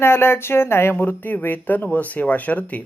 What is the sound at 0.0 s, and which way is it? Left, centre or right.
Speech, left.